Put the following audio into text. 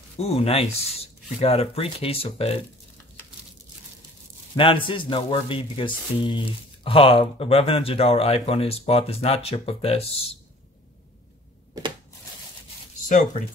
Ooh, nice. We got a free case of it. Now this is noteworthy because the $1,100 iPhone is bought does not ship with this. So pretty